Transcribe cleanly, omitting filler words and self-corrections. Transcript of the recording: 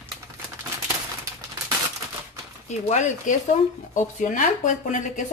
Igual el queso opcional, puedes ponerle queso.